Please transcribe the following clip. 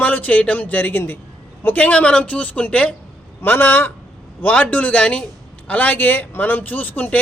అమలు చేయటం జరిగింది. ముఖ్యంగా మనం చూసుకుంటే మన వార్డులు కానీ, అలాగే మనం చూసుకుంటే.